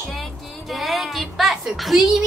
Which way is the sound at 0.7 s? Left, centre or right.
Centre.